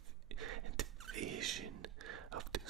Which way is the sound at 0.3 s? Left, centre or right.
Right.